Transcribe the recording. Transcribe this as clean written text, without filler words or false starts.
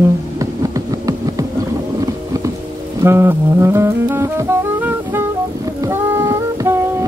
(no speech)